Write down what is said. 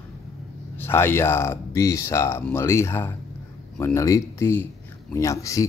Saya bisa melihat, meneliti, menyaksikan.